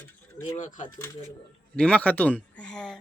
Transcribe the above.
রিমা খাতুন। রিমা খাতুন। হ্যাঁ।